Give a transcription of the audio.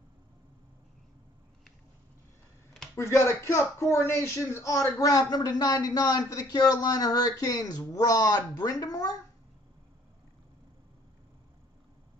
We've got a Cup Coronations autograph number to 99 for the Carolina Hurricanes, Rod Brind'Amour.